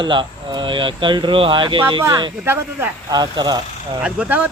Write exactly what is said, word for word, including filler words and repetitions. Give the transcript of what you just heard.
ಅಲ್ಲ, ಆ, ಕಳ್ಳರು ಹಾಗೆ ಹೀಗೆ. ಗೊತ್ತಾಗುತ್ತದೆ. ಆ ಥರ. ಅದು ಗೊತ್ತಾಗುತ್ತೆ.